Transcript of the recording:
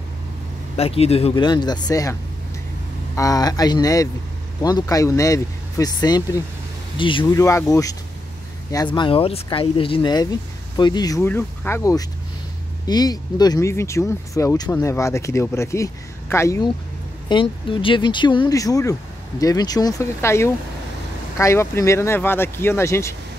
Daqui do Rio Grande, da Serra, as neves, quando caiu neve, foi sempre de julho a agosto. E as maiores caídas de neve foi de julho a agosto. E em 2021, foi a última nevada que deu por aqui, caiu no dia 21 de julho. Dia 21 foi que caiu a primeira nevada aqui, onde a gente